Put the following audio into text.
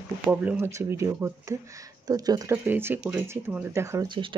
খুব প্রবলেম হচ্ছে ভিডিও করতে, তো যতটা পেরেছি করেছি, তোমাদের দেখানোর চেষ্টা।